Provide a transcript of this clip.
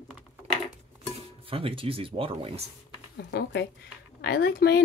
I finally get to use these water wings. Okay. I like my